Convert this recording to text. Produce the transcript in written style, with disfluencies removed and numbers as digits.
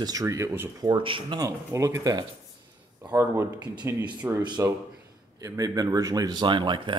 History, it was a porch. No, well, look at that. The hardwood continues through, so it may have been originally designed like that.